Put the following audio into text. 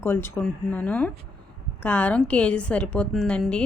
కొలుచుకుంటున్నాను. కారం కేజీ సరిపోతుందండి.